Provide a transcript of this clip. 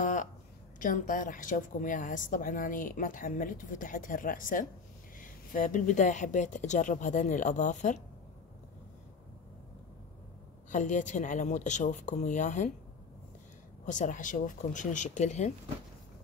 جنطة راح اشوفكم إياها هسه. طبعا أنا ما تحملت وفتحتها الرأسة، فبالبداية حبيت اجرب هذين الأظافر، خليتهن على مود اشوفكم وياهن، وهسه راح اشوفكم شنو شكلهن.